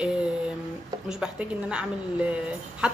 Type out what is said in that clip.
مش بحتاج ان أنا اعمل حتى.